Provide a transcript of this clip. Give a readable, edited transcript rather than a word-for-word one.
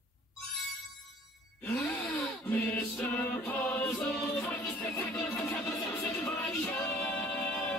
Mr. Puzzle, Spectacular, Fantabulous Episode Variety Show!